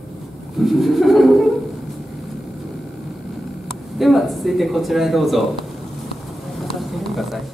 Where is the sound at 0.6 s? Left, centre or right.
Centre.